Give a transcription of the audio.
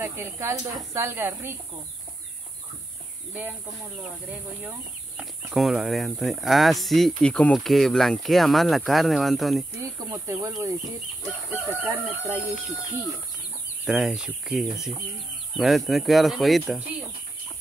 Para que el caldo salga rico. Vean cómo lo agrego yo. ¿Cómo lo agrega, Antonio? Ah, sí, y como que blanquea más la carne, ¿va, Antonio? Sí, como te vuelvo a decir, esta carne trae chuquillo. Trae chuquillo, sí. Voy a tener cuidado los pollitos.